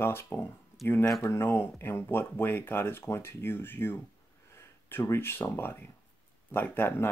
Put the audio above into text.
Gospel. You never know in what way God is going to use you to reach somebody. Like that night.